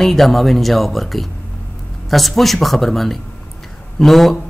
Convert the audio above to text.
دا مابین جواب ورکوي. تاسو پوه شئ په خبر باندې؟ نو.